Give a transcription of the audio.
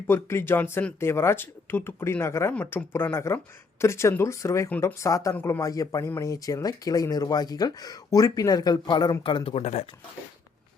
Porkili Johnson Devaraj, Thoothukudi நகரம் மற்றும் புறநகரம், திருச்செந்தூர், ஸ்ரீவைகுண்டம், சாத்தான்குளம் ஆகிய பணிமனையைச் சேர்ந்த கிளை நிர்வாகிகள், உறுப்பினர்கள் பலரும் கலந்து கொண்டனர்.